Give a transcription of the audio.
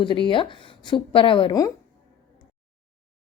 உதிரியாக சூப்பராக வரும்.